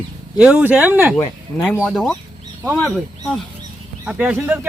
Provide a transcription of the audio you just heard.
એવું છે એમ ને? ઓવે, નહીં મોદો હો. ઓમાય ભાઈ, આ પેસેન્જર.